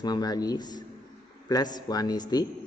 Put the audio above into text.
Value is plus 1 is the